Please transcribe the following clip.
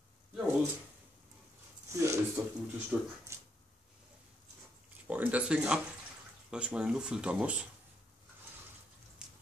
Jawohl, hier ist das gute Stück. Ich baue ihn deswegen ab, weil ich meinen Luftfilter muss.